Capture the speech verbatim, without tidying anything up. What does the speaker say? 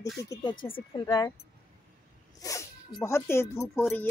देखिए कितने अच्छे से खिल रहा है। बहुत तेज़ धूप हो रही है।